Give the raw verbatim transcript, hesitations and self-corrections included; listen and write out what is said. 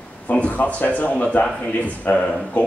Van het gat zetten, omdat daar geen licht uh, komt.